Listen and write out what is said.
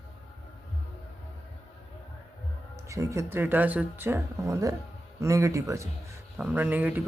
সেই ক্ষেত্রে এটা আছে হচ্ছে আমাদের নেগেটিভ আছে। তো আমরা নেগেটিভ।